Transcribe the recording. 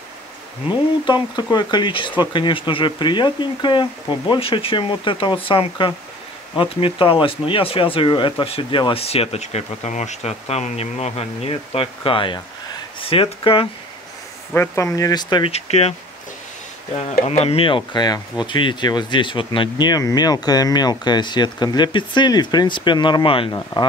Ну, там такое количество, конечно же, приятненькое, побольше, чем вот эта вот самка отметалась. Но я связываю это все дело с сеточкой, потому что там немного не такая сетка в этом нерестовичке. Она мелкая. Вот видите, вот здесь вот на дне мелкая-мелкая сетка. Для пиццелей, в принципе, нормально. А